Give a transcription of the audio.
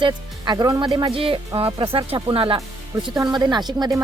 तसेच ॲग्रोनमध्ये माझी प्रसार छापून आला. कृषीथॉनमध्ये नाशिकमध्ये.